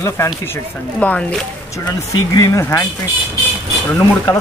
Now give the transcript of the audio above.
Fancy shirts అండి. బాగుంది. చూడండి, sea green hand print, రెండు మూడు కలర్స్.